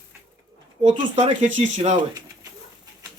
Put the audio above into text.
30 tane keçi için abi.